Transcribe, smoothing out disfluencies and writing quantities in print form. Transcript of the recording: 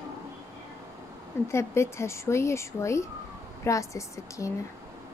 نثبتها شوي شوي براس السكينة.